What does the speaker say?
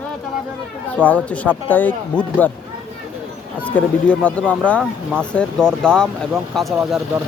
তো আজ হচ্ছে সাপ্তাহিক বুধবার। আজকের ভিডিওর মাধ্যমে আমরা মাছের দর দাম এবং কাঁচা বাজার দর।